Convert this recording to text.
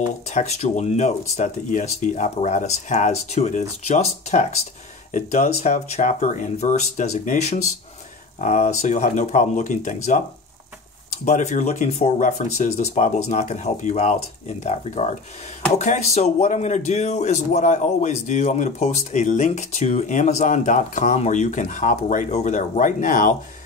Textual notes that the ESV apparatus has to it. It is just text. It does have chapter and verse designations, so you'll have no problem looking things up. But if you're looking for references, this Bible is not going to help you out in that regard. Okay, so what I'm going to do is what I always do. I'm going to post a link to Amazon.com where you can hop right over there right now.